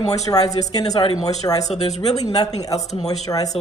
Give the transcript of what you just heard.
Moisturized, your skin is already moisturized, so there's really nothing else to moisturize. So